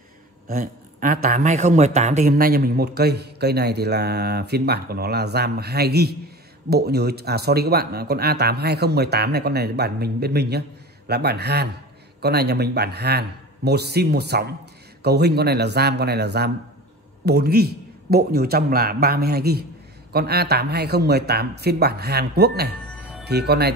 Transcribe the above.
Đấy, A8 2018 thì hôm nay nhà mình một cây. Cây này thì là phiên bản của nó là RAM 2 GB. Bộ nhớ, sorry các bạn, con A8 2018 này, con này bản mình bên mình nhá, là bản Hàn. Con này nhà mình bản Hàn, một sim một sóng. Cấu hình con này là RAM, con này là RAM 4 GB, bộ nhớ trong là 32 GB. Con A8 2018 phiên bản Hàn Quốc này thì con này.